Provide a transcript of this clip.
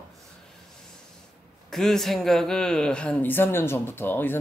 그 생각을 한 2, 3년 전부터, 2,